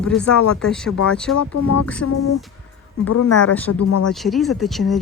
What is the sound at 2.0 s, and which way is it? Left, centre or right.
Speech, left.